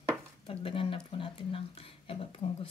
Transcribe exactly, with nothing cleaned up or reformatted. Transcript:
Dagdagan na po natin ng evap kung gusto.